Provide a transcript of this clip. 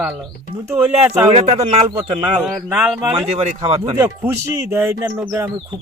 ভালো। মুই তো ওইলা চাও। তো ওইটা তো নাল পথে নাল। নাল মানে মানজি বাড়ি খাবার মুই যে খুশি দেয় না নগর আমি খুব।